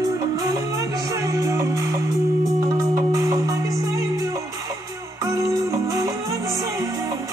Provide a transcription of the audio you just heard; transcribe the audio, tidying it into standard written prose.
Like you say you do. Like you say you do. I know you don't love me like you say you do.